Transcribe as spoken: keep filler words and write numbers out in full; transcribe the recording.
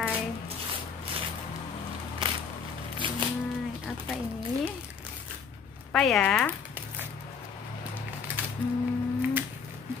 Nah, apa ini? Apa ya? Hmm.